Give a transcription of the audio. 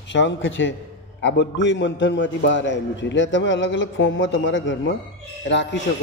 શંખ છે, આ બધું એ મંથનમાંથી બહાર આવેલું છે. એટલે તમે અલગ અલગ ફોર્મમાં તમારા ઘરમાં રાખી શકો.